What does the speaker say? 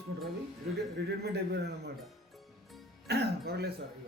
అది రిటైర్మెంట్ అయిపోయారు అనమాట. పర్వాలేదు సార్.